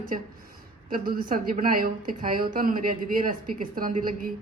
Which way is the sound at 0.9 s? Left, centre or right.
Right.